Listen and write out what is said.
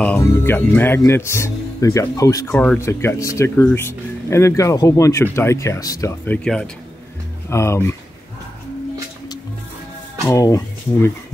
They've got magnets, they've got postcards, they've got stickers, and they've got a whole bunch of die-cast stuff. They got, oh, let me